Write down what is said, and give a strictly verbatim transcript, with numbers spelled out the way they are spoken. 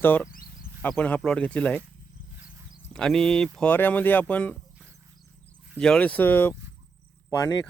तर आपण हा प्लॉट घेतलेला आहे आणि फवाऱ्यामध्ये आपण ज्यावेळेस अ, पाणी.